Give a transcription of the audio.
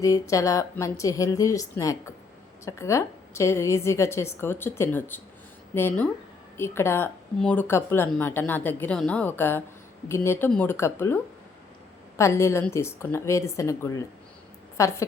ఇది చాలా మంచి హెల్దీ స్నాక్, చక్కగా ఈజీగా చేసుకోవచ్చు, తినవచ్చు. నేను ఇక్కడ 3 కప్పులు అనమాట. నా దగ్గర ఉన్న ఒక గిన్నెతో 3 కప్పులు పల్లీలను తీసుకున్న, వేరుశెనగ గుళ్ళని. పర్ఫెక్ట్.